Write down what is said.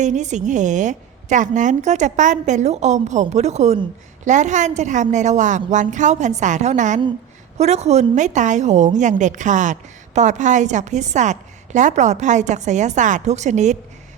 นิสิงเห จากนั้นก็จะปั้นเป็นลูกอมผงพุทธคุณ และท่านจะทำในระหว่างวันเข้าพรรษาเท่านั้น พุทธคุณไม่ตายโหงอย่างเด็ดขาด ปลอดภัยจากพิษสัตว์ และปลอดภัยจากไสยศาสตร์ทุกชนิด